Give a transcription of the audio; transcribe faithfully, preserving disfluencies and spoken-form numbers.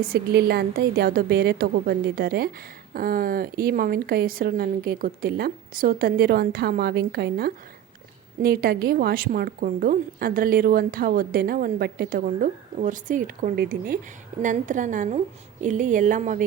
ಸಿಗಲಿಲ್ಲ ಅಂತ ಇದ್ಯಾವುದೋ ಬೇರೆ ತೊಗೊಬಂದಿದ್ದಾರೆ. ಈ ಮಾವಿನಕಾಯಿ ಹೆಸರು ನನಗೆ ಗೊತ್ತಿಲ್ಲ. ಸೊ ತಂದಿರುವಂತಹ ಮಾವಿನಕಾಯಿನ ನೀಟಾಗಿ ವಾಶ್ ಮಾಡಿಕೊಂಡು ಅದರಲ್ಲಿರುವಂತಹ ಒದ್ದೆನ ಒಂದು ಬಟ್ಟೆ ತಗೊಂಡು ಒರೆಸಿ ಇಟ್ಕೊಂಡಿದ್ದೀನಿ. ನಂತರ ನಾನು ಇಲ್ಲಿ ಎಲ್ಲ ಮಾವಿನ.